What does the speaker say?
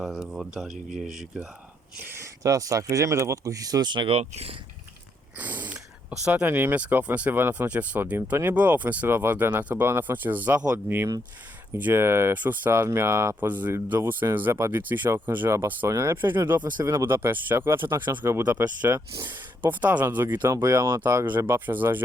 W oddali gdzieś gra. Teraz tak, przejdziemy do wątku historycznego. Ostatnia niemiecka ofensywa na froncie wschodnim. To nie była ofensywa w Ardenach, to była na froncie zachodnim, gdzie szósta armia pod dowództwem Seppa Dietricha okrążyła Bastogne. Ale przejdźmy do ofensywy na Budapeszcie. Akurat czytam książkę o Budapeszcie. Powtarzam drugi tom, bo ja mam tak, że babcia zraziła.